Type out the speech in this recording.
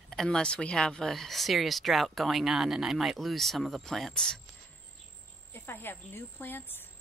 Unless we have a serious drought going on and I might lose some of the plants. If I have new plants,